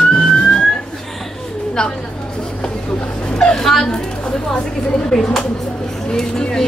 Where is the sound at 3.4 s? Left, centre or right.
Centre.